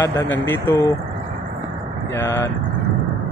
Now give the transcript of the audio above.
Hanggang dito. Yan.